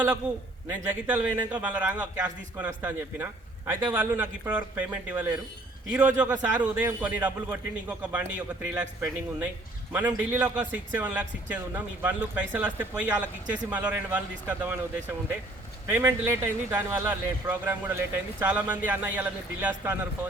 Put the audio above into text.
వాళ్ళకు నేను జగిత్యాల పోయినాక మళ్ళీ రాగా క్యాష్ తీసుకొని వస్తా అని చెప్పిన. అయితే వాళ్ళు నాకు ఇప్పటివరకు పేమెంట్ ఇవ్వలేరు. ఈ రోజు ఒకసారి ఉదయం కొన్ని డబ్బులు కొట్టిండి, ఇంకొక బండి ఒక 3 lakhs pending ఉన్నాయి. మనం ఢిల్లీలో ఒక 6-7 lakhs ఇచ్చేది ఉన్నాం. ఈ బండ్లు పైసలు వస్తే పోయి వాళ్ళకి ఇచ్చేసి మళ్ళీ 2 బండ్లు తీసుకొద్దామనే ఉద్దేశం ఉండే. పేమెంట్ లేట్ అయింది, దానివల్ల ప్రోగ్రామ్ కూడా లేట్ అయింది. చాలామంది అన్న ఇవాళ మీరు ఢిల్లీ వస్తా అన్నారు, ఫోన్.